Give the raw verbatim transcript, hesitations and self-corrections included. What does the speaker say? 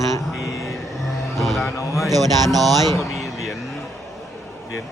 ฮะ มีเทวดาน้อย เทวดาน้อย แล้วก็มีเหรียญเหรียญ